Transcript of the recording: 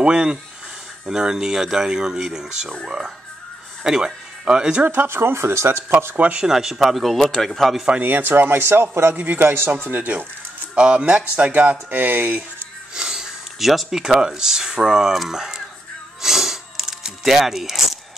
In, and they're in the dining room eating. So anyway, is there a Topps Chrome for this? That's Puff's question. I should probably go look, and I could probably find the answer out myself, but I'll give you guys something to do. Next, I got a Just Because from Daddy.